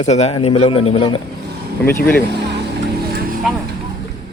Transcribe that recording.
ဆက်စမ်းအနေမလုံးနဲ့နေမလုံးနဲ့မမေချီပေးလိမ့်မယ်။